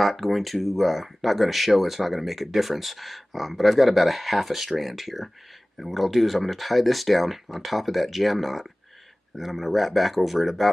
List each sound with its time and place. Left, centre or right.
0.0 s speech: centre